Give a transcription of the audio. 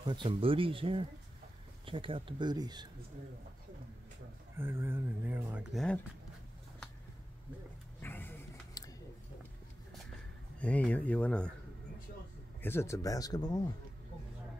Put some booties here. Check out the booties. Right around in there like that. Hey, you wanna, I guess it's a basketball.